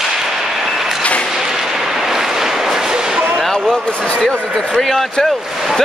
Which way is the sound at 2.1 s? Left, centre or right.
Centre.